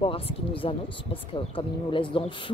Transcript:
À ce qu'ils nous annoncent, parce que comme ils nous laissent dans le flou,